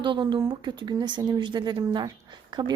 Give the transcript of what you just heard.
Dolunduğum bu kötü günde seni müjdelerim der. Kabir.